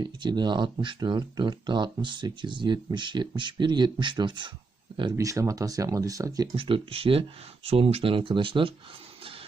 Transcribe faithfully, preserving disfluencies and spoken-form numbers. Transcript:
iki daha altmış dört, dört daha altmış sekiz, yetmiş, yetmiş bir, yetmiş dört. Eğer bir işlem hatası yapmadıysak yetmiş dört kişiye sormuşlar arkadaşlar.